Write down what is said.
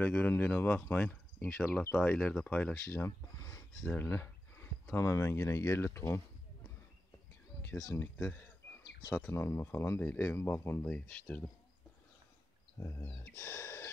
Göründüğüne bakmayın. İnşallah daha ileride paylaşacağım sizlerle. Tamamen yine yerli tohum. Kesinlikle satın alma falan değil. Evin balkonunda yetiştirdim. Evet.